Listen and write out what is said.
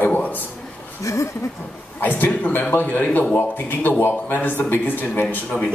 I was. I still remember hearing thinking the Walkman is the biggest invention of India.